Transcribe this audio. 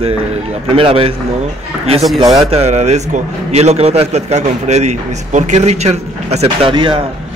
La primera vez, ¿no? Y eso, pues, la verdad te agradezco. Y es lo que la otra vez platicaba con Freddy. Me dice, ¿por qué Richard aceptaría?